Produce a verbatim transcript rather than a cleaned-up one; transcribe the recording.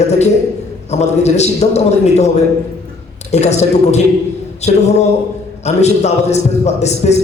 থেকে আমাদেরকে যেটা সিদ্ধান্ত আমাদের নিতে হবে, এই কাজটা একটু কঠিন, সেটা হলো আমি শুধু দাওয়াত স্পেস স্পেস।